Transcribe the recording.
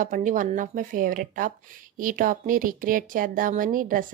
Top అండి, one of my favourite top. ఈ టాప్ని recreate చేద్దామని డ్రెస్.